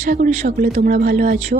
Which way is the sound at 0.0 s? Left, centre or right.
Right.